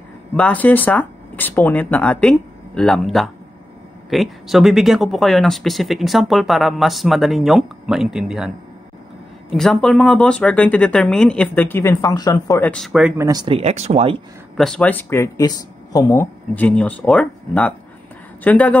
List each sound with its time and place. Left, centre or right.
0.4 s speech: centre
9.5 s speech: centre
13.3 s speech: right
14.6 s speech: centre